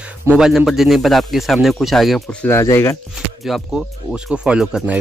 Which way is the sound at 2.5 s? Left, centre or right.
Left.